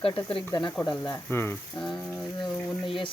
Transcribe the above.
ಕಟಕರಿಗೆ ದನ ಕೊಡಲ್ಲ. ಒಂದು.